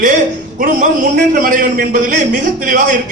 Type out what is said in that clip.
குடும்பம் முன்னேற்றம் அடைய வேண்டும் என்பதிலே மிக தெளிவாக.